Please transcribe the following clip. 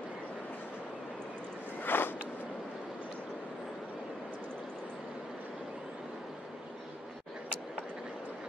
(no speech)